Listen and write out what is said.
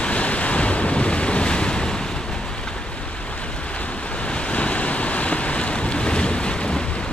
(no speech)